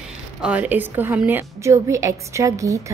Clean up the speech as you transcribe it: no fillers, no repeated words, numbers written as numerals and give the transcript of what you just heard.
और इसको हमने जो भी एक्स्ट्रा घी था।